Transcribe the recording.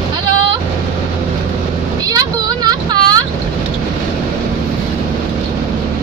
Halo. Iya Bun, apa?